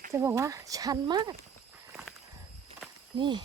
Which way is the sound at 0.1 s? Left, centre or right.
Centre.